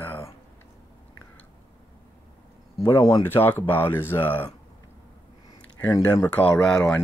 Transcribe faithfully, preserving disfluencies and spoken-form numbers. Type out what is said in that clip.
Uh, what I wanted to talk about is uh, here in Denver, Colorado, I